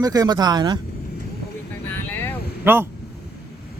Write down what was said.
ไม่เคยมาถ่ายนะ เขาวิ่งตั้งนานแล้ว เนาะ